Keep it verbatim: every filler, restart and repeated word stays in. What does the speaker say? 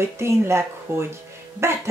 Hogy tényleg, hogy beteg.